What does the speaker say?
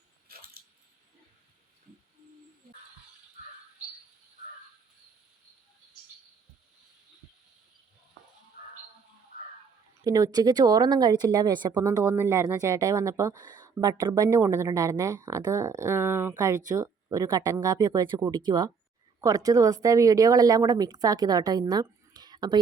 പിന്നെ ഉച്ചയ്ക്ക് ചോറൊന്നും കഴിച്ചില്ല, വിശപ്പൊന്നും തോന്നുന്നില്ലായിരുന്നു. ചേട്ടായി വന്നപ്പോൾ ബട്ടർ ബന്ന് കൊണ്ടുവന്നിട്ടുണ്ടായിരുന്നേ, അത് കഴിച്ചു. ഒരു കട്ടൻ കാപ്പിയൊക്കെ വെച്ച് കുടിക്കുക. കുറച്ച് ദിവസത്തെ വീഡിയോകളെല്ലാം കൂടെ മിക്സ് ആക്കിയതാണ് കേട്ടോ ഇന്ന്. അപ്പോൾ.